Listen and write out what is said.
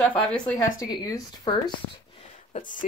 Stuff obviously has to get used first. Let's see.